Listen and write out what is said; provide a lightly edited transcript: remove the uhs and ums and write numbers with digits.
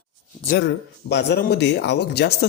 जर बाजारामध्ये आवक जास्त.